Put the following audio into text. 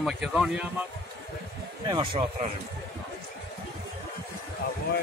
Македонија, ама нема што да тражим. А во е.